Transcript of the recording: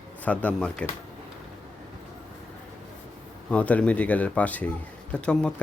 Saddam market, মাওতার মেডিকেলের পাশেই একটা চমৎকার।